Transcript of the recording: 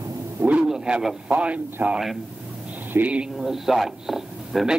We will have a fine time seeing the sights. The next